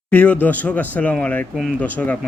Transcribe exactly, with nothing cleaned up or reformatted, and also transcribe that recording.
প্রিয় দর্শক, আসসালামু আলাইকুম। দর্শক, আপনার।